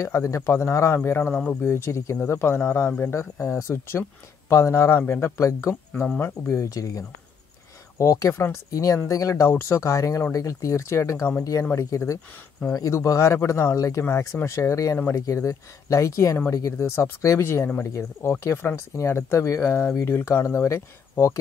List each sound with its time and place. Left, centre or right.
0.0 s speech: left